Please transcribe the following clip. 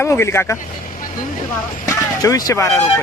भाव गेली काका? 2412 रुपये.